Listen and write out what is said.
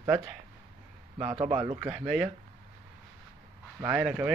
فتح، مع طبعا lock حماية. معانا كمان.